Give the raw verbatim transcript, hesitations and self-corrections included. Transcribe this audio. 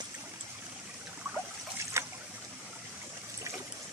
(no speech)